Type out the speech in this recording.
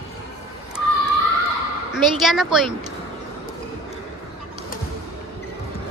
मिल गया ना पॉइंट।